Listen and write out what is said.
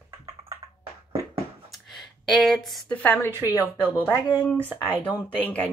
It's the family tree of Bilbo Baggins. I don't think I